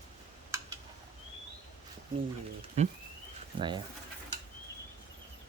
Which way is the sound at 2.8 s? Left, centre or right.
Right.